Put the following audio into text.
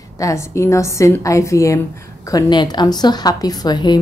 That's Innoson IVM Connect. I'm so happy for him.